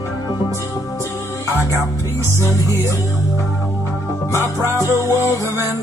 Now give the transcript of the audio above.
I got peace in here, my private world of.